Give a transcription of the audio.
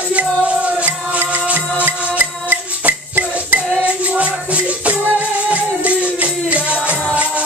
Llorar, pues tengo a Cristo en mi vida.